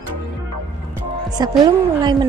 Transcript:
Sebelum mulai.